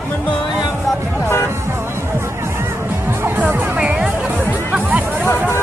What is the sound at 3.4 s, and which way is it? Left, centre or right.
Speech, right.